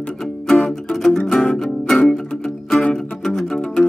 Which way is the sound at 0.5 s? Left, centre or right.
Centre.